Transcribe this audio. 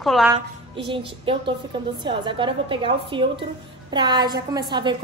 Colar. E, gente, eu tô ficando ansiosa. Agora eu vou pegar o filtro pra já começar a ver.